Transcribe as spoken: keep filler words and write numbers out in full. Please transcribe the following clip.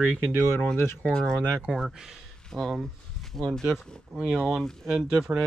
You can do it on this corner, on that corner, um, on different, you know, on and different.